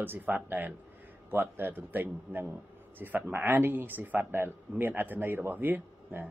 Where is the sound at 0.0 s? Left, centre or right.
Right.